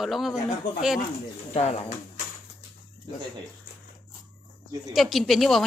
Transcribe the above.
ลงมาเบิ่งนะ เทนะ ตาหลัง เจ้ากินเป็นอยู่บ่?